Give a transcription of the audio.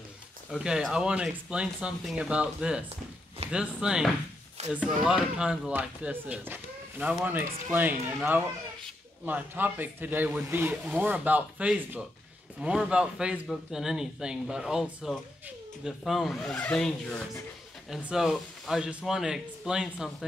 Okay, I want to explain something about this. This thing is a lot of times like this is. And I want to explain, and my topic today would be more about Facebook. More about Facebook than anything, but also the phone is dangerous. And so I just want to explain something.